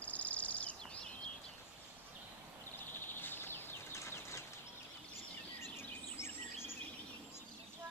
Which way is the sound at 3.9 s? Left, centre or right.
Left.